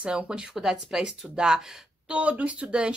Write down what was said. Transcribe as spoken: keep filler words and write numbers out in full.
Com dificuldades para estudar. Todo estudante.